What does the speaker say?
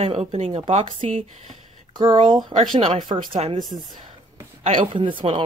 I'm opening a Boxygirl, or actually not my first time. This is, I opened this one